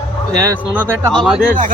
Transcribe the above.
হ্যাঁ, সোনা তো একটা আমাদের।